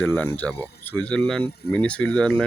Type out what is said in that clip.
Switzerland যাব। Switzerland, mini Switzerland.